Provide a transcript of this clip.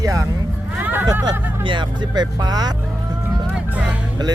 ຽງ ເມຍຊິໄປປາດ ກໍເລີ